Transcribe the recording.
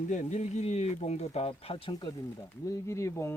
근데 닐기리봉도 다 8,000급입니다. 닐기리봉.